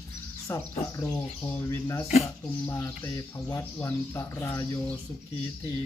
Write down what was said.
sabbarogo vinassatu, mā te bhavatvantarāyo, sukhī